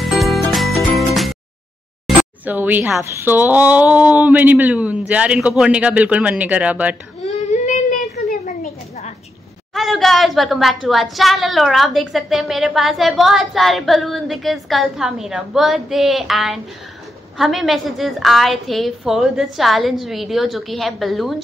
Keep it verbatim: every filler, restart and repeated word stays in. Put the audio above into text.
So we have so many balloons. यार इनको फोड़ने का बिल्कुल मन नहीं कर रहा, but मेरे को भी मन नहीं कर रहा आज। Hello guys, welcome back to our channel. और आप देख सकते हैं मेरे पास है बहुत सारे बलून because कल था मेरा बर्थडे एंड हमें मैसेजेस आए थे for the challenge video जो कि है बलून।